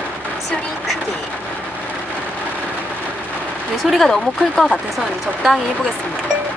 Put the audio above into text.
소리 크게. 네, 소리가 너무 클 것 같아서 이제 적당히 해보겠습니다.